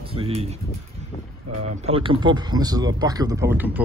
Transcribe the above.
The Pelican Pub, and this is the back of the Pelican Pub.